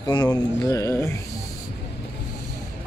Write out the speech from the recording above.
Going on there.